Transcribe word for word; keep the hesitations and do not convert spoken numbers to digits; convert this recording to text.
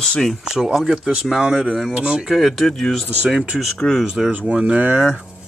See. So I'll get this mounted and then we'll see. Okay, it did use the same two screws. There's one there.